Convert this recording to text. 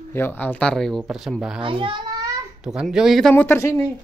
Yuk altar itu persembahan. Ayolah. Tuh kan, yuk kita muter sini.